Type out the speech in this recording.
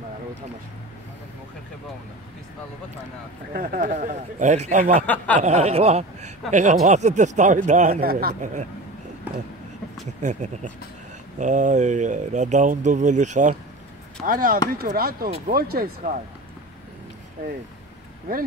მაგრამ რო თამაშობ. მაგას მოხერხება უნდა, ღვთისწყალობა თანა აქვს. ეხლა მასეთეს თავი დაანებეთ. აი, რა დაუნდობელი ხარ? არა, ბიჭო, რატო? გოლჩეს ხარ? ე. მე.